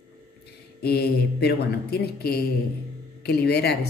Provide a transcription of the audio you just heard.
Pero bueno, tienes que liberar.